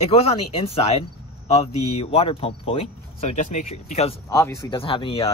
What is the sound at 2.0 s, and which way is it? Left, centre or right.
Speech, centre.